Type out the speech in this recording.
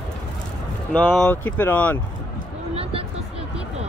No, keep it on. We're not that close to the people.